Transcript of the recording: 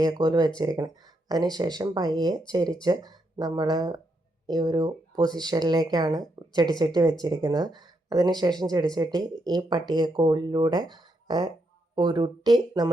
കോല് വെച്ചിരിക്കുന്നത്. അതിനുശേഷം പയ്യെ ചെരിച്ച് നമ്മൾ ഈ ഒരു പൊസിഷനിലേക്കാണ് ചെടിച്ചട്ടി വെച്ചിരിക്കുന്നത്. അതിനുശേഷം ചെടിച്ചട്ടി ഈ പട്ടികക്കോലിലൂടെ ഉരുട്ടി നമ്മൾ.